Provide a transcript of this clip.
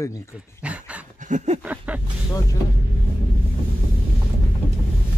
Никаких.